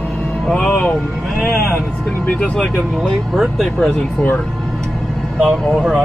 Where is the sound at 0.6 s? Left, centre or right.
Left.